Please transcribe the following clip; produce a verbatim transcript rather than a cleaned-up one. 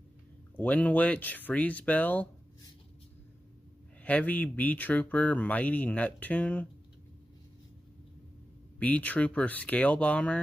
Wind Witch Freeze Bell, Heavy Beetrooper Mighty Neptune, Beetrooper Scale Bomber.